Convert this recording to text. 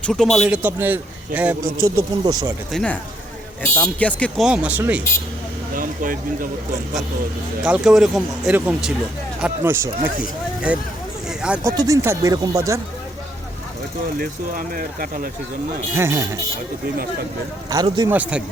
ছোটো মাল এটা তো আপনার 1400-1500 আটে, তাই না? দাম কি আজকে কম আসলেই? দাম কয়েকদিন যাবত কম, কালকেও এরকম এরকম ছিল 800-900 নাকি? আর কতদিন থাকবে এরকম বাজার? হয়তো লেচু আমের কাঁঠালের সিজন না, হ্যাঁ হ্যাঁ হ্যাঁ, হয়তো 2 মাস থাকবে। আরও 2 মাস থাকবে।